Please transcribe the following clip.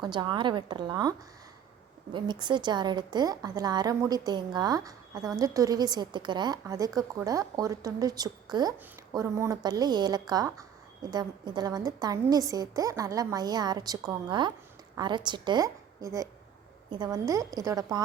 கொஞ்சம் ஆற விட்டுறலாம். மிக்ஸி ஜார் எடுத்து அதில் அரை மூடி தேங்காய் அதை வந்து துருவி சேர்த்துக்கிறேன். அதுக்கு கூட ஒரு துண்டு சுக்கு, ஒரு 3 பல் ஏலக்காய், இதில் வந்து தண்ணி சேர்த்து நல்லா மைய அரைச்சிக்கோங்க. அரைச்சிட்டு இதை வந்து இதோட.